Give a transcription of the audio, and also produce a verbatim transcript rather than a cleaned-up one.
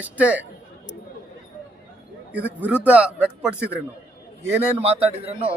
ಎಷ್ಟೇ ಇದಕ್ಕೆ ವಿರುದ್ಧ ವ್ಯಕ್ತಪಡಿಸಿದ್ರೇನು, ಏನೇನು ಮಾತಾಡಿದ್ರೇನು.